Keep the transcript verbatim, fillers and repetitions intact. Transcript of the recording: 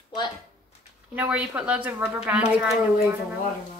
What? You know where you put loads of rubber bands around a Microwave a watermelon? watermelon.